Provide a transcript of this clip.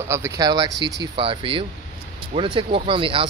Of the Cadillac CT5 for you. We're going to take a walk around the outside.